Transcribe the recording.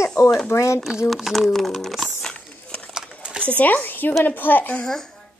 Or brand you use. So Sarah, you're going to put